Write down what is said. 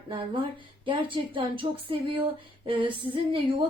Var. Gerçekten çok seviyor. Sizinle yuva